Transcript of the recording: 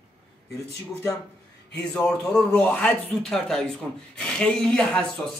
گرفتی چی گفتم؟ 1000 تا رو راحت زودتر تعویض کن، خیلی حساسه.